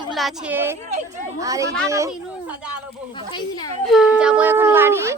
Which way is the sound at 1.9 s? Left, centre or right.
Centre.